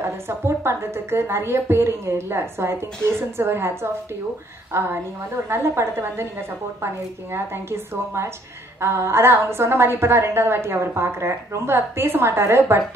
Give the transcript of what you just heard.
அதை சப்போர்ட் பண்ணுறதுக்கு நிறைய பேர் இங்கே இல்லை. So I think Kesan sir, hats off to you. நீங்கள் வந்து ஒரு நல்ல படத்தை வந்து நீங்கள் சப்போர்ட் பண்ணியிருக்கீங்க. Thank you so much. அதான் அவங்க சொன்ன மாதிரி இப்போ தான் ரெண்டாவது வாட்டி அவர் பார்க்குறேன். ரொம்ப பேச மாட்டார், பட்.